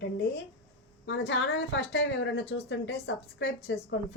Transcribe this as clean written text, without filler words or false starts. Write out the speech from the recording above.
అండి. మన channel first time ఎవరైనా చూస్తుంటే సబ్స్క్రైబ్ చేసుకోండి.